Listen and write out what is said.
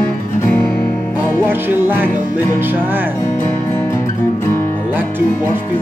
I watch it like a little child. I like to watch.